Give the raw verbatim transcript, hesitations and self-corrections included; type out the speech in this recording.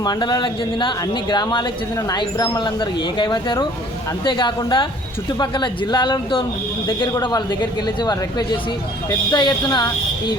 మండలాలకు చెందిన, అన్ని గ్రామాలకు చెందిన నాయీ బ్రాహ్మణులందరూ ఏకమవుతారు. అంతేకాకుండా చుట్టుపక్కల జిల్లాలతో దగ్గర కూడా వాళ్ళ దగ్గరికి వెళ్ళేసి, వాళ్ళు రిక్వెస్ట్ చేసి పెద్ద ఎత్తున ఈ.